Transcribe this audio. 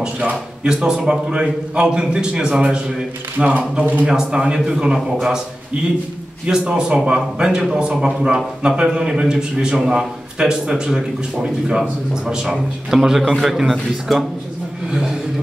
Jest to osoba, której autentycznie zależy na dobru miasta, a nie tylko na pokaz. I jest to osoba, będzie to osoba, która na pewno nie będzie przywieziona w teczce przez jakiegoś polityka z Warszawy. To może konkretnie nazwisko?